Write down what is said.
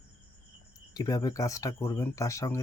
কীভাবে কাজটা করবেন তার সঙ্গে।